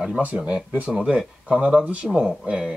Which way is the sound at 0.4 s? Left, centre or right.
Centre.